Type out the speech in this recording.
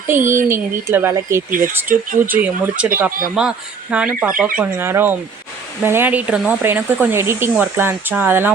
Evening வீட்டில் விளக்கேற்றி வச்சுட்டு பூஜையை முடிச்சதுக்கப்புறமா நானும் பாப்பா கொஞ்ச நேரம் விளையாடிட்டு இருந்தோம். அப்புறம் எனக்கு கொஞ்சம் எடிட்டிங் ஒர்க்லாம் இருந்துச்சா, அதெல்லாம்.